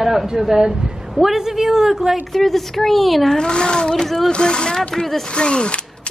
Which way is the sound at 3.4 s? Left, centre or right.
Left.